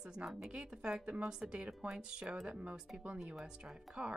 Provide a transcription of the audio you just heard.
Does not negate the fact that most of the data points show that most people in the US drive cars.